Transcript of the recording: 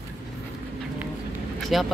Siapa?